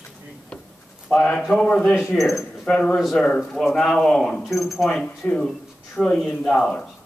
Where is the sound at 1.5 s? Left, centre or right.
Centre.